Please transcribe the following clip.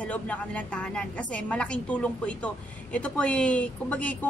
Loob ng kanilang tahanan. Kasi malaking tulong po ito. Ito po ay, kumbaga, kung